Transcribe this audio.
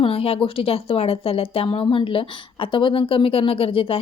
होणं ह्या गोष्टी जास्त वाढत चालल्यात. त्यामुळं म्हटलं आता वजन कमी करणं गरजेचं आहे.